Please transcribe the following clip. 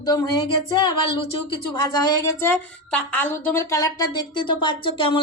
দম হয়ে গেছে, আবার লুচিও কিছু ভাজা হয়ে গেছে। তা আলুর দমের কালারটা দেখতে তো পাচ্ছ কেমন।